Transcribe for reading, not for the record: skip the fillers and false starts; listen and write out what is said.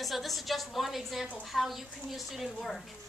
So this is just one example of how you can use student work.